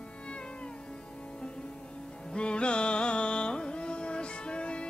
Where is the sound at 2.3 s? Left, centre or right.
Left.